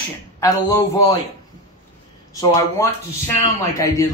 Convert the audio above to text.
At a low volume. So I want to sound like I did.